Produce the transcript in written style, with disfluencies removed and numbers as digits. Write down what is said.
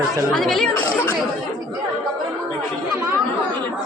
அது வெளியே வந்து.